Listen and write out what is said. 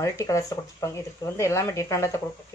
Multi கலர்ஸில் கொடுத்துருப்பாங்க. இதுக்கு வந்து எல்லாமே டிஃப்ரெண்ட்டாக தான் கொடுக்கும்.